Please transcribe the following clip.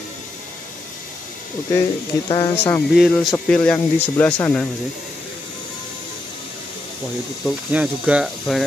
Oke, kita sambil sepil yang di sebelah sana Mas. Wah, itu truknya juga banyak.